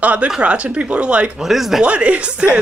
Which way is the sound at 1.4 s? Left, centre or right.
Centre.